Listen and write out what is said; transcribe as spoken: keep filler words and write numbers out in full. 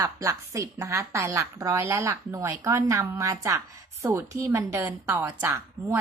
หลักสิบนะคะ แต่หลักร้อยและหลักหน่วยก็นำมาจากสูตรที่มันเดินต่อจากงวด